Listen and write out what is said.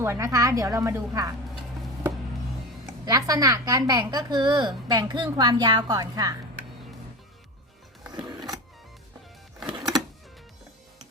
วนนะคะ เดี๋ยวเรามาดูค่ะ ลักษณะการแบ่งก็คือแบ่งครึ่งความยาวก่อนค่ะ